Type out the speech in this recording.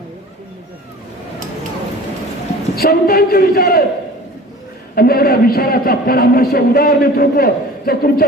संतांचे विचार आहेत आणि एवढ्या विचाराचा परामर्श, उदार नेतृत्व जर तुमच्या.